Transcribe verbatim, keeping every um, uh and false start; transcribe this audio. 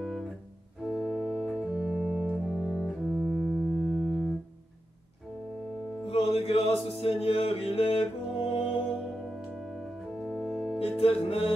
Rendez grâce au Seigneur, il est bon. Éternel.